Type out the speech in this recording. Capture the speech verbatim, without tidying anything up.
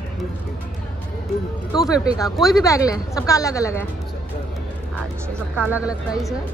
To fifty का। कोई भी बैग लें, सबका अलग अलग है। अच्छा, सबका अलग अलग प्राइस है।